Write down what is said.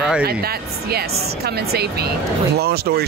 Right. That's, yes, come and save me. Long story